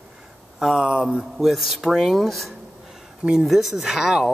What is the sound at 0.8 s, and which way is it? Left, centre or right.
Speech, right.